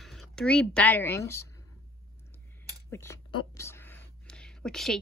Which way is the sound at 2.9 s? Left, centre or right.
Centre.